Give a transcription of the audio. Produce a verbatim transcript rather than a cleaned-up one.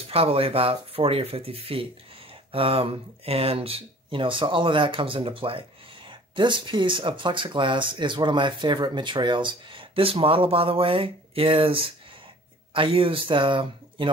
Probably about forty or fifty feet. Um, and, you know, so all of that comes into play. This piece of plexiglass is one of my favorite materials. This model, by the way, is I used, uh, you know,